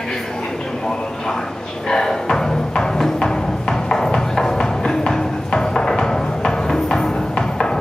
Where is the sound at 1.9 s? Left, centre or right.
Centre.